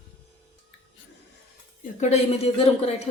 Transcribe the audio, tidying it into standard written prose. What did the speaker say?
या कढईमध्ये गरम करायला.